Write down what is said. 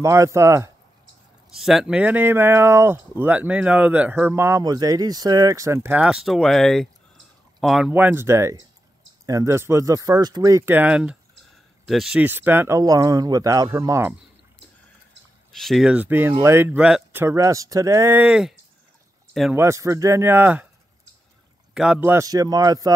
Martha sent me an email letting me know that her mom was 86 and passed away on Wednesday. And this was the first weekend that she spent alone without her mom. She is being laid to rest today in West Virginia. God bless you, Martha.